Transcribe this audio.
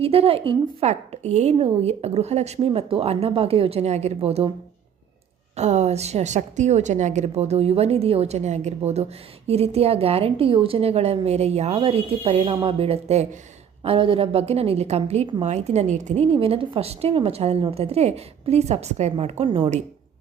ಇದರ ಇನ್ಫ್ಯಾಕ್ಟ್ ಏನು ಗೃಹಲಕ್ಷ್ಮಿ ಮತ್ತು ಅನ್ನಭಾಗ್ಯ ಯೋಜನೆ ಆಗಿರ್ಬೋದು, ಶಕ್ತಿ ಯೋಜನೆ ಆಗಿರ್ಬೋದು, ಯುವನಿಧಿ ಯೋಜನೆ ಆಗಿರ್ಬೋದು, ಈ ರೀತಿಯ ಗ್ಯಾರಂಟಿ ಯೋಜನೆಗಳ ಮೇಲೆ ಯಾವ ರೀತಿ ಪರಿಣಾಮ ಬೀಳುತ್ತೆ ಅನ್ನೋದರ ಬಗ್ಗೆ ನಾನು ಇಲ್ಲಿ ಕಂಪ್ಲೀಟ್ ಮಾಹಿತಿನ ನೀಡ್ತೀನಿ. ನೀವೇನಾದರೂ ಫಸ್ಟ್ ಟೈಮ್ ನಮ್ಮ ಚಾನಲ್ ನೋಡ್ತಾ ಇದ್ದರೆ ಪ್ಲೀಸ್ ಸಬ್ಸ್ಕ್ರೈಬ್ ಮಾಡ್ಕೊಂಡು ನೋಡಿ.